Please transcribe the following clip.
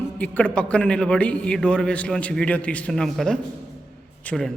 ఇక్కడ పక్కన నిలబడి ఈ డోర్ వేస్లోంచి వీడియో తీస్తున్నాం కదా, చూడండి.